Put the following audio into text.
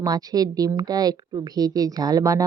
মাছের ডিমটা একটু ভেজে ঝাল বানাবো।